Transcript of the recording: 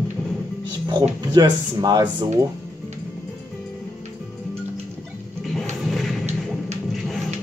Ich probier's mal so.